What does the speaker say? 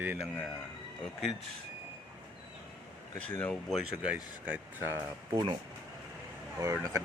Ng orchids kasi nabubuhay siya, guys, kahit sa puno or naka.